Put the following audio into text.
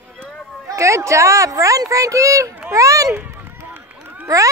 Good job. Run, Frankie. Run. Run.